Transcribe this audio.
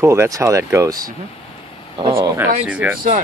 Cool, that's how that goes. Mm-hmm. Oh. Let's go find some sun.